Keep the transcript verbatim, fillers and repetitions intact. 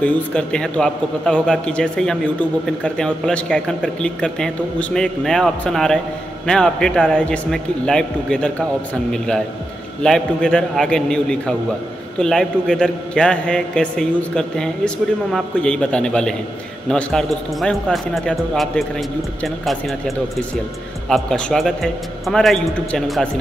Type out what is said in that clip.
Use करते हैं तो आपको पता होगा कि जैसे ही हम यूट्यूब ओपन करते हैं और प्लस के आइकन पर क्लिक करते हैं तो उसमें एक नया ऑप्शन आ रहा है, नया अपडेट आ रहा है जिसमें कि लाइव टुगेदर का ऑप्शन मिल रहा है। लाइव टुगेदर आगे न्यू लिखा हुआ। तो लाइव टुगेदर क्या है, कैसे यूज़ करते हैं, इस वीडियो में हम आपको यही बताने वाले हैं। नमस्कार दोस्तों, मैं हूं काशीनाथ यादव और आप देख रहे हैं YouTube channel Kashinath Yadav official. आपका स्वागत है हमारा यूट्यूब चैनल काशीनाथ।